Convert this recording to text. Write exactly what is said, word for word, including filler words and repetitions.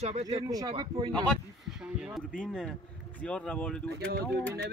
نوشابه پایین. آقا دوربین زیاد روال دوربین.